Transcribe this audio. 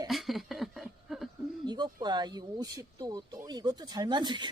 이것과 이 옷이 또 이것도 잘 만들게.